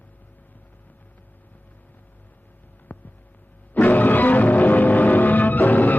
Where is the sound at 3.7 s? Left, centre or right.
Left.